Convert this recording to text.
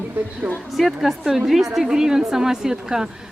Сетка стоит 200 гривен, сама сетка.